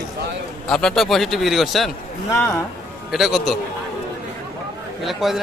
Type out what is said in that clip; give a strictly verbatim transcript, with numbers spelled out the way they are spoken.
আপনারটা পঁয়ষট্টি বিক্রি করছেন? না। এটা কত? এগুলো কয়দিন?